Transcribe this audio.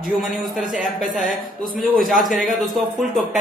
जियो money, उस तरह से एम पैसा है, तो उसमें जो रिचार्ज करेगा तो उसको फुल टॉक।